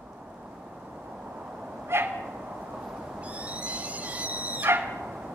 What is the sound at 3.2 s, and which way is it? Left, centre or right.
Owl, right.